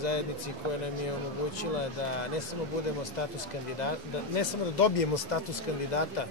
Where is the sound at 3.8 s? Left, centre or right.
Left.